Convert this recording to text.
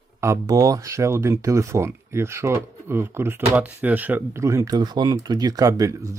Або ще один телефон. Якщо користуватися ще другим телефоном, тоді кабель з